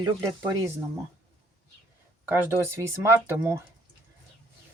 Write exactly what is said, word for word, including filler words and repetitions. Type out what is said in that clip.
Люблять по-різному. У кожного свій смак, тому.